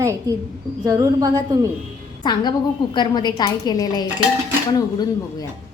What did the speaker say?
आहे, ती जरूर बघा तुम्ही. सांगा बघू कुकरमध्ये काय केलेलं आहे ते, आपण उघडून बघूया.